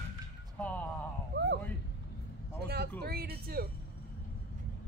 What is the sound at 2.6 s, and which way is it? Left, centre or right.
Speech, right.